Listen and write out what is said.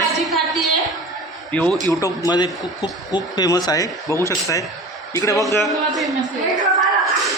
भाजी खातीये. पिहू यूट्यूबमध्ये खूप खूप खूप फेमस आहे, बघू शकताय. इकडे बघ गं. फेमस आहे.